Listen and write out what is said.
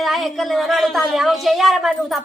ఎక్కలేదా అని అడుగుతాను. ఆమె చెయ్యాలి మరి నువ్వు.